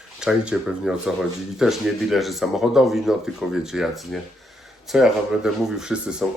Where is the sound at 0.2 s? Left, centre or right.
Centre.